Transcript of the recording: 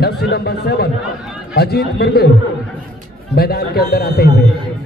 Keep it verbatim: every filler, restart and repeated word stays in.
Jersey number seven Ajit Murmu मैदान के अंदर आते हुए।